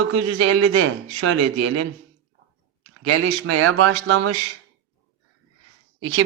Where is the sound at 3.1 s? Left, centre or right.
Right.